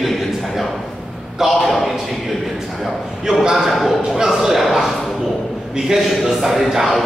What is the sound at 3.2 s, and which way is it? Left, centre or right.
Speech, centre.